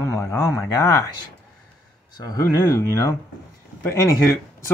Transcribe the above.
I'm like, oh my gosh. So who knew, you know? But anywho, so.